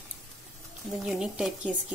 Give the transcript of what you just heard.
Unique type की इसकी।